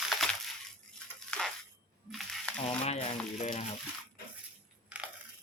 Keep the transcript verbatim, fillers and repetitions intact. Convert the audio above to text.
ห่อมาอย่างดีเลยนะครับ